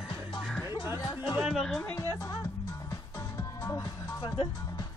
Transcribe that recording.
Also einmal rumhängen erstmal. Oh, warte.